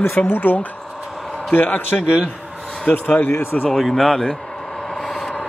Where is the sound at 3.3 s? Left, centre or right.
Left.